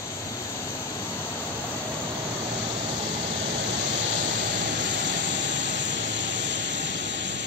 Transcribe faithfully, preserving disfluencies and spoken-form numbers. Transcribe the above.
(no speech)